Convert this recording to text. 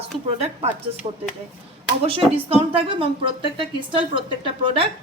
বাস্তু product purchase করতে চাই। অবশ্যই ডিসকাউন্ট থাকবে এবং প্রত্যেকটা ক্রিস্টাল, প্রত্যেকটা প্রোডাক্ট।